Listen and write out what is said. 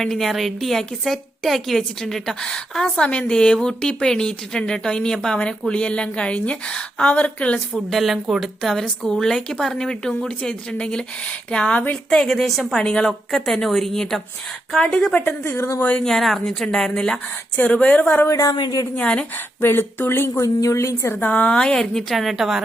വേണ്ടി ഞാൻ റെഡിയാക്കി സെറ്റാക്കി വെച്ചിട്ടുണ്ട് കേട്ടോ. ആ സമയം ദേവൂട്ടി ഇപ്പം എണീറ്റിട്ടുണ്ട് കേട്ടോ. ഇനിയപ്പോൾ അവനെ കുളിയെല്ലാം കഴിഞ്ഞ് അവർക്കുള്ള ഫുഡെല്ലാം കൊടുത്ത് അവരെ സ്കൂളിലേക്ക് പറഞ്ഞു വിട്ടും കൂടി ചെയ്തിട്ടുണ്ടെങ്കിൽ രാവിലത്തെ ഏകദേശം പണികളൊക്കെ തന്നെ ഒരുങ്ങിട്ടോ. കടുക് പെട്ടെന്ന് തീർന്നു പോയത് ഞാൻ അറിഞ്ഞിട്ടുണ്ടായിരുന്നില്ല. ചെറുപയർ വറവിടാൻ വേണ്ടിയിട്ട് ഞാൻ വെളുത്തുള്ളിയും കുഞ്ഞുള്ളിയും ചെറുതായി അരിഞ്ഞിട്ടാണ് കേട്ടോ.